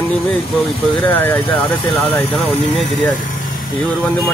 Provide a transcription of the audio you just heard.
ஒன்றுமே இப்போ இருக்கிற இது அரசியல் ஆதாயத்தெல்லாம் ஒன்றுமே கிடையாது. இவர் வந்து.